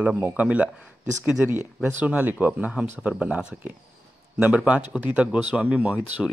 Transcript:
मौका मिला, जिसके जरिए वह सोनाली को अपना हमसफर बना सके। नंबर 5, उदिता गोस्वामी मोहित सूरी।